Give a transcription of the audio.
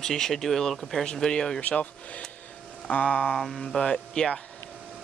So you should do a little comparison video yourself. But yeah.